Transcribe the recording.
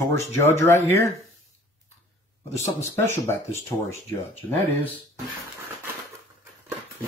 Taurus Judge right here. But there's something special about this Taurus Judge, and that is you